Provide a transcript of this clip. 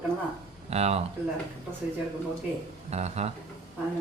ആണോ? പിള്ളേർക്ക് പ്രസവിച്ചെടുക്കുമ്പോഴൊക്കെ. ആഹാ.